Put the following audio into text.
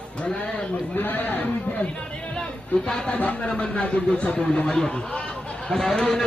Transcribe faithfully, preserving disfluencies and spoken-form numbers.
Wala yan. Wala yan. Itatanong na naman natin doon sa dulo ngayon. Kasi Sa huli na.